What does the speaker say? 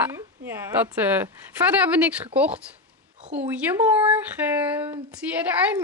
Ja. Verder hebben we niks gekocht. Goedemorgen. Zie jij eruit?